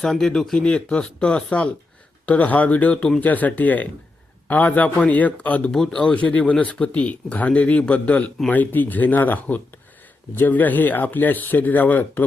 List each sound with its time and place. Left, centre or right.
0.0 s speech: centre; by 5.7 s left
5.7 s speech: centre
6.1 s speech: left